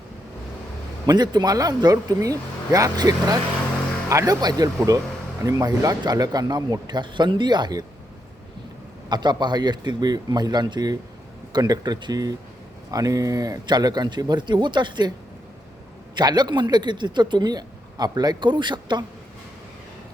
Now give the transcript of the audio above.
म्हणजे तुम्हाला जर तुम्ही ह्या क्षेत्रात आलं पाहिजे पुढं आणि महिला चालकांना मोठ्या संधी आहेत. आता पहा, एसटीत बी महिलांची कंडक्टरची आणि चालकांची भरती होत असते. चालक म्हटलं की तिथं तुम्ही अप्लाय करू शकता.